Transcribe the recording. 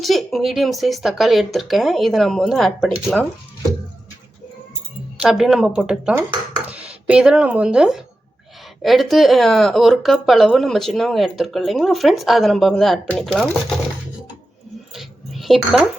Medium size தக்காளி எடுத்திருக்கேன். இதை நம்ம வந்து ஆட் பண்ணிக்கலாம். அப்படியே நம்ம போட்டுக்கலாம். இப்போ இதில் நம்ம வந்து எடுத்து ஒரு கப் அளவு நம்ம சின்னவங்க எடுத்துருக்கோம் இல்லைங்களா ஃப்ரெண்ட்ஸ், அதை நம்ம வந்து ஆட் பண்ணிக்கலாம். இப்போ.